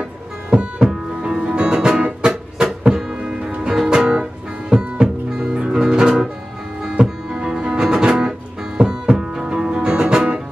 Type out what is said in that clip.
(no speech)